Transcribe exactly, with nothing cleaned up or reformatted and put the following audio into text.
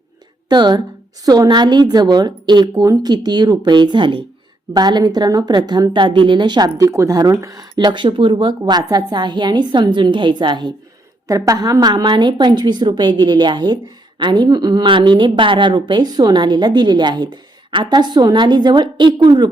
तर सोनालीजवळ एकूण किती रुपये झाले? बालमित्रांनो, प्रथमतः दिलेलं शाब्दिक उदाहरण लक्षपूर्वक वाचायचं आहे आणि समजून घ्यायचं आहे. तर पहा, मामाने पंचवीस रुपये दिलेले आहेत आणि मामीने बारा रुपये सोनालीला दिलेले आहेत. आता सोनालीजवळ एकूण रुपये.